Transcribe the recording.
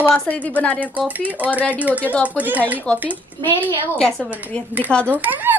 तो आशा दीदी बना रही है कॉफी और रेडी होती है तो आपको दिखाएगी कॉफी मेरी है वो कैसे बन रही है, दिखा दो।